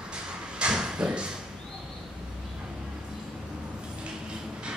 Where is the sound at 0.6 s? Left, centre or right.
Right.